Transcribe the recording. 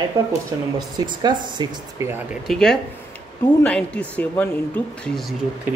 पर question number 6 का 6 पे आ गए, ठीक है। 297 इंटू 303।